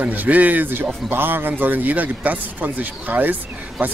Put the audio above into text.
Nicht will, sich offenbaren, sondern jeder gibt das von sich preis, was